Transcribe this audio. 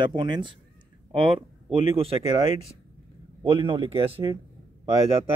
Saponins और oligosaccharides, oleanolic acid पाया जाता।